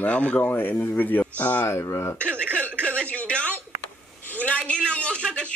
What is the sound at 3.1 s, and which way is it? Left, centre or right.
Speech, left.